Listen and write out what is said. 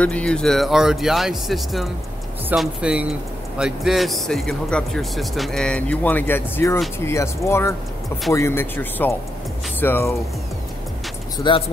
Good to use a RODI system, something like this that you can hook up to your system, and you want to get 0 TDS water before you mix your salt. So that's